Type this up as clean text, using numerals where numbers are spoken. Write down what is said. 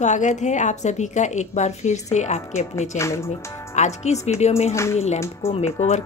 स्वागत है आप सभी का एक बार फिर से आपके अपने चैनल में। आज की इस वीडियो में हम ये लैंप को मेकओवर।